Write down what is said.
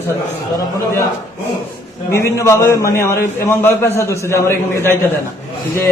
ধরার পরে বিভিন্নভাবে মানে আমার এমনভাবে পেঁচা ধরছে যে আমার এখান থেকে যাইতে দেয় না যে।